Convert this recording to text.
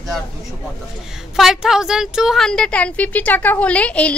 5250 টাকা। 5250 টাকা হলে এই।